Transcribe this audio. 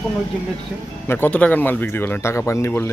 না, কত টাকার মাল বিক্রি করলেন? টাকা পাননি বললেন।